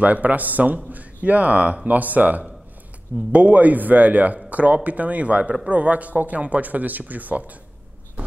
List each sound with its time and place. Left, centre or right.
0.0 s a man's voice: right